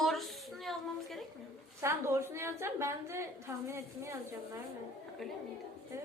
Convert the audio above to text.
Doğrusunu yazmamız gerekmiyor mu? Sen doğrusunu yazacağım, ben de tahmin ettiğimi yazacağım Merve. Ha, öyle miydi?